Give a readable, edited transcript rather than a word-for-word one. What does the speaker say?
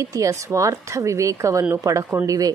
ರೀತಿಯ ಸ್ವಾರ್ಥ ವಿವೇಕವನ್ನು ಪಡಕೊಂಡಿವೆ.